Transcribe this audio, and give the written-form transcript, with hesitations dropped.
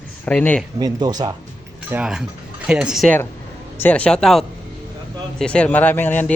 Rene Mendoza. Yan. Ayan si Sir. Sir, shout out. Si Sir, maraming ano yan dito.